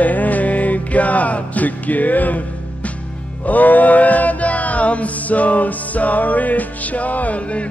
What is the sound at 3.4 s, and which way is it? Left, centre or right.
Music, left.